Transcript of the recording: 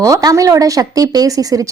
தமிழோட சக்தி பேசி சிரிச்சு.